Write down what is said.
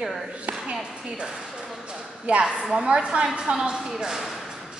She can't teeter. Yes, one more time, tunnel teeter.